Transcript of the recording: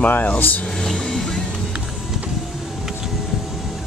Miles.